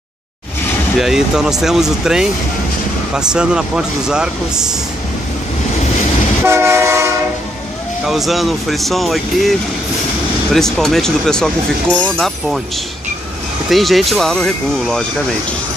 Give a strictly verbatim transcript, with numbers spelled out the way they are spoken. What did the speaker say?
E aí então nós temos o trem passando na Ponte dos Arcos, causando um frisson aqui, principalmente do pessoal que ficou na ponte. E tem gente lá no recuo, logicamente.